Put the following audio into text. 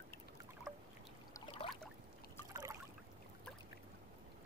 (no speech)